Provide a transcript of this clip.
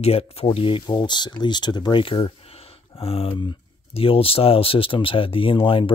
Get 48 volts at least to the breaker. The old style systems had the inline